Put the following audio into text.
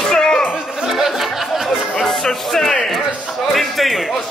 よっしゃっしゃい。全然よ。